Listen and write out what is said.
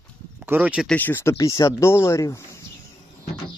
Коротше, 1150 доларів.